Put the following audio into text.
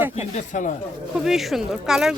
দেখেন, খুবই সুন্দর কালার।